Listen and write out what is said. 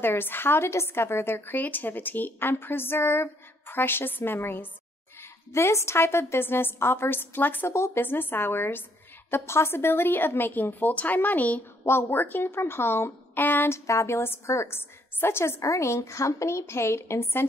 Others how to discover their creativity and preserve precious memories. This type of business offers flexible business hours, the possibility of making full-time money while working from home, and fabulous perks, such as earning company-paid incentives.